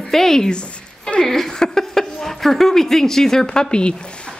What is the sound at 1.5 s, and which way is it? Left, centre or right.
A woman's voice, centre.